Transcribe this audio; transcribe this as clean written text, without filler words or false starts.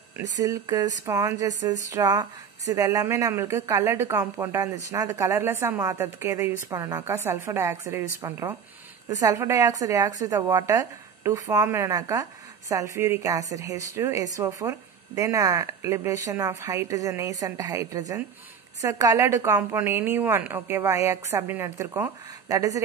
Silk, sponges, straw, so இது எல்லாமே நம்மளுக்கு கலர்டு காம்பவுண்டாக இருந்துச்சுன்னா அது கலர்லெஸ்ஸாக மாற்றுறதுக்கு எதை யூஸ் பண்ணணும்னாக்கா சல்ஃபர் டை ஆக்சைடை யூஸ் பண்ணுறோம். So sulphur dioxide reacts with water to form என்னன்னாக்கா sulphuric acid H2SO4, then liberation of hydrogen, nascent hydrogen. So coloured compound any one, ஓகேவா, எக்ஸ் அப்படின்னு எடுத்திருக்கோம். That is.